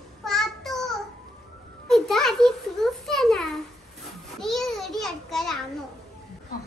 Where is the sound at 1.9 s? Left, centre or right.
Centre.